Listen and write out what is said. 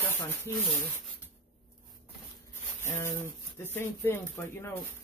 Stuff on Temu. And the same thing, but you know,